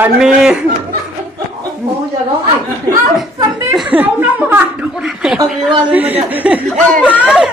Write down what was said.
नहीं। संदीप कौनो मार।